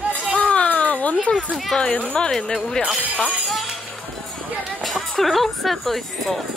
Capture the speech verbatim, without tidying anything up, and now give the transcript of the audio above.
아, 완전 진짜 옛날이네. 우리 아빠. 아, 굴렁쇠도 있어.